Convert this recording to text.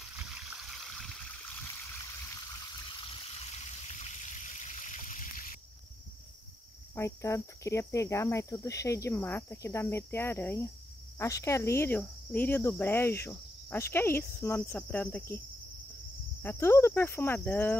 Olha tanto, queria pegar, mas tudo cheio de mata, que dá medo de aranha. Acho que é lírio, lírio do brejo. Acho que é isso o nome dessa planta aqui. Tá tudo perfumadão.